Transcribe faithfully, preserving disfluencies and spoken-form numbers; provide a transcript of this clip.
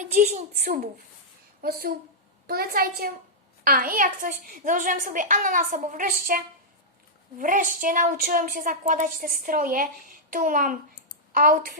dziesięć subów. Po prostu polecajcie. A i jak coś, założyłem sobie ananasa, bo wreszcie, wreszcie nauczyłem się zakładać te stroje. Tu mam outfit.